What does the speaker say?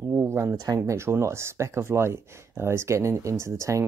All around the tank, make sure not a speck of light is getting into the tank.